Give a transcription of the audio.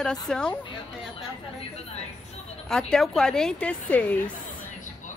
Numeração? Até o 46.